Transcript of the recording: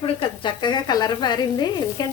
ఇప్పుడు చక్కగా కలర్ మారింది. ఎందుకంటే